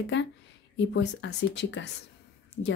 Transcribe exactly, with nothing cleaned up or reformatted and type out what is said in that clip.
Y pues así, chicas. Ya.